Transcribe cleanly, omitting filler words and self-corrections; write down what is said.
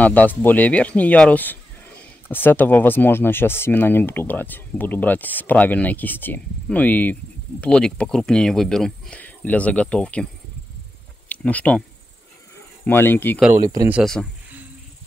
Даст более верхний ярус. С этого, возможно, сейчас семена не буду брать. Буду брать с правильной кисти. Ну и плодик покрупнее выберу для заготовки. Ну что, маленький король и принцесса.